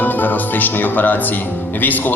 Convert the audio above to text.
Антитерористичної операції, військово.